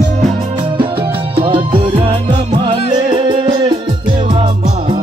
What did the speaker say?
दुराङ मले सेवा।